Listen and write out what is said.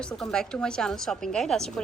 Welcome back to my channel Shopping Guide. আশা করি।